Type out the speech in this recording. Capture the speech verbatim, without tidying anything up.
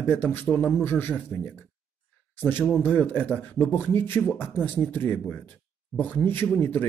Об этом, что нам нужен жертвенник. Сначала Он дает это, но Бог ничего от нас не требует. Бог ничего не требует.